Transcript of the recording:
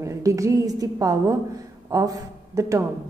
Degree is the power of the term.